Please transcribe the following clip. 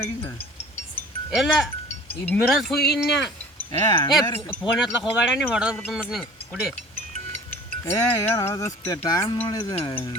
ಇಲ್ಲ, ಈ ಮಿರಜ್ ಹೋಗಿನ್ಯ. ಏ. ಏ, ಫೋನ್ ಎತ್ಲಕ್ ಹೋಗ್ಬೇಡ, ನೀ ಹೊಡೆದ್ ಬಿಡ್ತೀನಿ ಮತ್ತೆ ನೀವು ಕುಡಿ. ಏ, ಏನು ದೋಸ್ತ, ಟೈಮ್ ನೋಡಿದ.